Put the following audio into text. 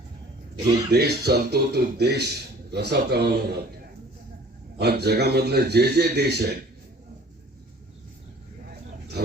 जो देश चालतो तो देश रसातळाला जातो. आज जगामधले जे जे देश आहेत.